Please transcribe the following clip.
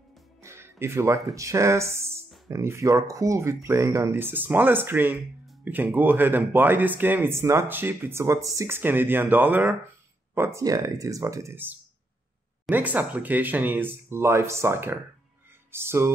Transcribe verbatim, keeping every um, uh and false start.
If you like the chess and if you are cool with playing on this small screen, you can go ahead and buy this game. It's not cheap, it's about six Canadian dollar, but yeah, it is what it is. Next application is LiveSoccer. So